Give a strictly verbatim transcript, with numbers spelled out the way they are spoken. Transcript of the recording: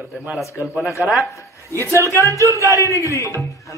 महाराज कल्पना करा, इचलकरंजीहून गाडी निघली.